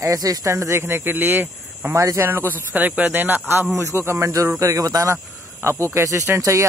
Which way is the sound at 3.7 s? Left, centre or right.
Right.